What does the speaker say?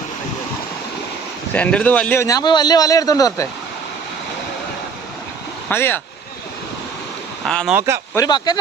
എന്റെ അടുത്ത് വലിയ, ഞാൻ പോയി വലിയ വല എടുത്തോണ്ട് വരട്ടെ, മതിയാ? ആ നോക്കാം, ഒരു ബക്കറ്റ്.